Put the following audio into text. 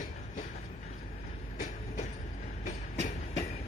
(no speech)